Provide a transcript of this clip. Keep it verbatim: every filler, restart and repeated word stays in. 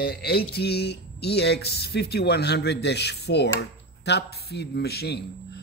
A T E X fifty-one hundred dash four top feed machine.